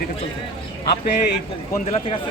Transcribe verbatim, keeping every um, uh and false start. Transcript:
চলছে। আপনি এই কোন জেলা থেকে আসছেন?